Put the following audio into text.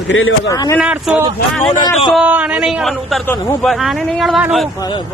ઘરે લેવા જાવ. આને ના અડશો, આને ના અડશો, આને નહીં. ફોન ઉતારતો ને હું ભાઈ. આને નહીં અડવાનું.